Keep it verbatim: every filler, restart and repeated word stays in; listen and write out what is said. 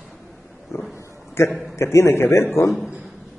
¿No? Que, que tiene que ver con